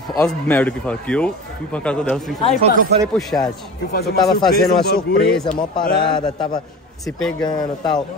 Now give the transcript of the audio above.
Olha as merda que fala que eu fui pra casa dela sem saber. Foi o que eu falei pro chat. Tu tava fazendo uma surpresa, mó parada, tava se pegando e tal.